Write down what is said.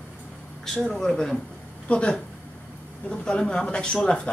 Ξέρω εγώ, ρε παιδί μου. Τότε, εδώ που τα λέμε, άμα τα έχεις όλα αυτά.